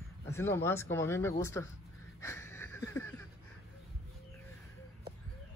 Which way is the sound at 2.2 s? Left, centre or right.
Centre.